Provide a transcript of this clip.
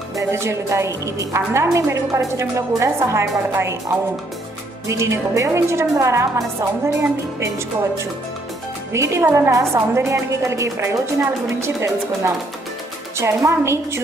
వెదజల్లుతాయి. ఇవి అందాన్ని మెరుగుపరచడంలో కూడా సహాయపడతాయి. అవును, వీటిని ఉపయోగించడం ద్వారా మన సౌందర్యాన్ని పెంచుకోవచ్చు. వీటి వలన సౌందర్యానికి కలిగే ప్రయోజనాల గురించి తెలుసుకుందాం. చర్మాన్ని